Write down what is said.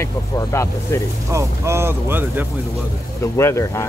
Thankful for about the city? Oh, the weather, definitely the weather. The weather, huh?